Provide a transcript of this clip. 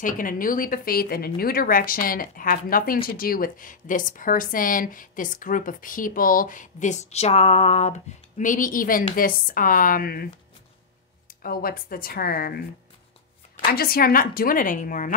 Taking a new leap of faith in a new direction, have nothing to do with this person, this group of people, this job, maybe even this, oh, what's the term? I'm just here. I'm not doing it anymore. I'm